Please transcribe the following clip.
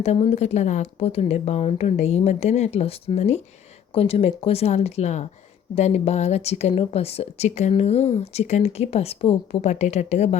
అంతకుముందుకు అట్లా రాకపోతుండే, బాగుంటుండే. ఈ మధ్యనే అట్లా వస్తుందని కొంచెం ఎక్కువసార్లు ఇట్లా దాన్ని బాగా చికెన్కి పసుపు ఉప్పు పట్టేటట్టుగా.